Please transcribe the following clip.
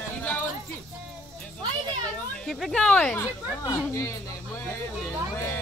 Keep it going.